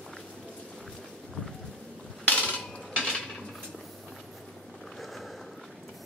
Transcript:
(no speech)